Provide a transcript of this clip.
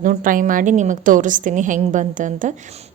Try ಮಾಡಿ ನಿಮಗೆ ತೋರಿಸ್ತೀನಿ ಹೆಂಗೆ ಬಂತಂತ.